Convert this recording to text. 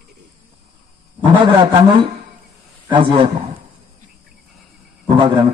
Bubagra tangwi kaijaya kho. Bubagrano.